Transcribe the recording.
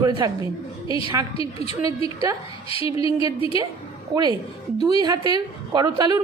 ধরে থাকবেন। এই শাঁখটির পিছনের দিকটা শিবলিঙ্গের দিকে করে দুই হাতের করতালুর।